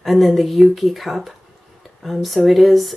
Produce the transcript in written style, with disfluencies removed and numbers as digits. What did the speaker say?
And then the Euky cup. So it is